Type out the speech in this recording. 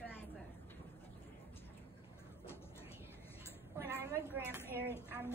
Driver. When I'm a grandparent, I'm